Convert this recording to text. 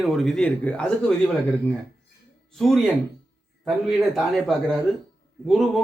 ஒரு விதி இருக்குது, அதுக்கு விதி விலக்கு இருக்குங்க. சூரியன் தன் வீடை தானே பார்க்குறாரு, குருவும்.